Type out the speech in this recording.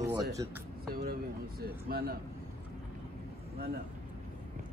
Açık. Say whatever you want to say. Man up. Man up.